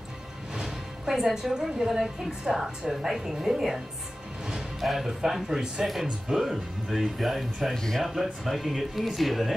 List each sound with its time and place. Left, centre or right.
0.6 s a woman's voice: centre
4.8 s speech: centre
6.0 s a woman's voice: centre
6.4 s speech: centre
7.7 s speech: centre
8.0 s speech: centre